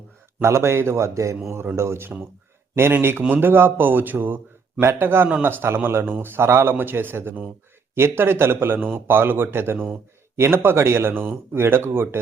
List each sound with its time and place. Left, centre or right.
0.4 s a man's voice: right